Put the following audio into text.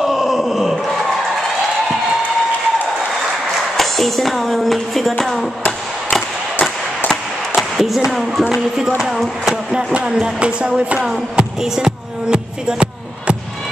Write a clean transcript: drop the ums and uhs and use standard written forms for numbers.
Easy now, no need figure down. Easy now, no need figure down. Rock that, run that, this how we from. Easy now, no need figure down.